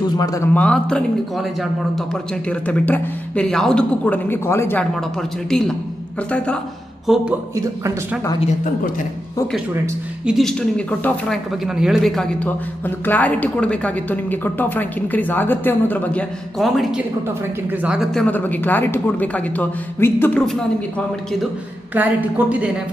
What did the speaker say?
Choose ಮಾಡಿದಾಗ ಮಾತ್ರ ನಿಮಗೆ ಕಾಲೇಜ್ ಆ್ಯಡ್ ಮಾಡುವಂಥ ಅಪರ್ಚುನಿಟಿ ಇರುತ್ತೆ, ಬಿಟ್ಟರೆ ಬೇರೆ ಯಾವುದಕ್ಕೂ ಕೂಡ ನಿಮಗೆ ಕಾಲೇಜ್ ಆ್ಯಡ್ ಮಾಡೋ ಅಪರ್ಚುನಿಟಿ ಇಲ್ಲ. ಅರ್ಥ ಆಯ್ತಲ್ಲ? ಹೋಪ್ ಇದು ಅಂಡರ್ಸ್ಟ್ಯಾಂಡ್ ಆಗಿದೆ ಅಂತ ಅಂದ್ಕೊಳ್ತೇನೆ. ಓಕೆ ಸ್ಟೂಡೆಂಟ್ಸ್, ಇದಿಷ್ಟು ನಿಮಗೆ cut off rank ಬಗ್ಗೆ ನಾನು ಹೇಳಬೇಕಾಗಿತ್ತು, ಒಂದು ಕ್ಲಾರಿಟಿ ಕೊಡಬೇಕಾಗಿತ್ತು. ನಿಮಗೆ cut off rank increase ಆಗುತ್ತೆ ಅನ್ನೋದ್ರ ಬಗ್ಗೆ, ಕಾಮೆಡ್ಕೆಯಲ್ಲಿ cut off rank increase ಆಗುತ್ತೆ ಅನ್ನೋದ್ರ ಬಗ್ಗೆ ಕ್ಲಾರಿಟಿ ಕೊಡಬೇಕಾಗಿತ್ತು. ವಿತ್ ಪ್ರೂಫ್ ನಾನು ನಿಮಗೆ ಕಾಮೆಡ್ಕೆದು ಕ್ಲಾರಿಟಿ ಕೊಟ್ಟಿದ್ದೇನೆ.